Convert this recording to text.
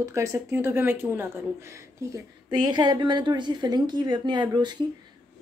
कर सकती हूँ तो फिर मैं क्यों ना करूँ, ठीक है। तो ये खैर अभी मैंने थोड़ी सी फिलिंग की हुई अपनी आईब्रोज़ की।